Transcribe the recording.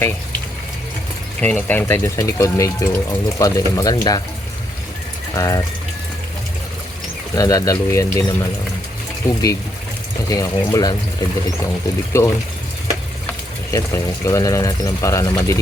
Okay. Ngayon, nagtanim tayo doon sa likod. Medyo ang lupa doon ay maganda. At nadadaluyan din naman ang tubig. Kasi nga kung umulan, dire-diretso ang tubig doon. Siyempre, gawa na lang natin ng paraan na madilig.